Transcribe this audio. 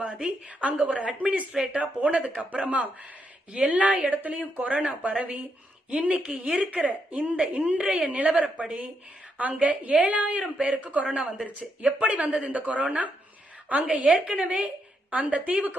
அங்க ஒரு அட்மினிஸ்ட்ரேட்டரா போனதுக்கு அப்புறமா எல்லா இடத்துலயும் கொரோனா பரவி இன்னைக்கு இருக்கிற இந்த இன்றைய நிலவரப்படி அங்க 7000 பேருக்கு கொரோனா வந்துருச்சு. எப்படி வந்தது இந்த கொரோனா? அங்க ஏற்கனவே அந்த தீவுக்கு